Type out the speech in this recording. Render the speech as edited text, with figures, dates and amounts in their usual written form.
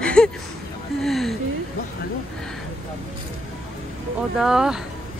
O da.